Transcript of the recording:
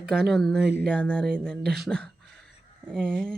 ക്കാനൊന്നുമില്ല എന്നറിയുന്നുണ്ട്.